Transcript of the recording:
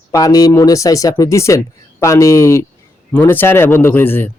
পানি মনে চাইছে আপনি দিছেন, পানি মনে চায় না বন্ধ করে দিয়েছেন।